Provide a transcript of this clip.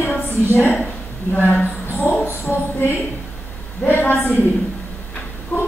L'oxygène, il va être transporté vers la cellule. Quand